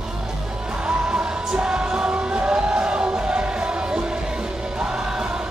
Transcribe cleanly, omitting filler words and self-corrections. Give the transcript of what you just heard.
I don't know where we are.